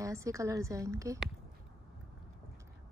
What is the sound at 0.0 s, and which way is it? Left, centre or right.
A woman's voice, centre.